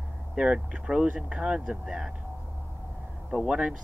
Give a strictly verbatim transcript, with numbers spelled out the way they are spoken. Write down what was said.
There are pros and cons of that. But what I'm